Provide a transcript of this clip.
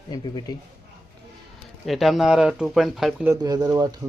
MPPT। এটা আপনার 2.5 kilo 2000 watt.